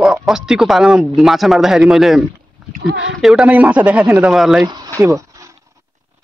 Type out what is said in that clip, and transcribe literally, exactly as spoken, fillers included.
अस्तिको पालामा माछा मार्दाखेरि मैले एउटा पनि माछा देखाएको थिएन तपाईँहरूलाई। के भयो?